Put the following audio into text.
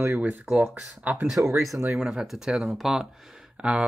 With Glocks up until recently when I've had to tear them apart.